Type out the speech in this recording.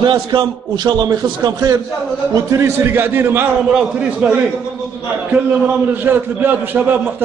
ناسكم وان شاء الله ما يخصكم خير. والتريس اللي قاعدين معاهم راهو تريس باهيين، كلهم راهم من رجاله البلاد وشباب محترمين.